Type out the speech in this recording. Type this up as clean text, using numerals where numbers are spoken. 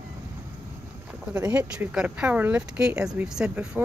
Quick look at the hitch. We've got a power lift gate, as we've said before.